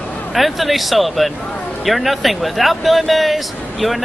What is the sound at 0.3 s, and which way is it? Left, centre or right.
Speech, centre.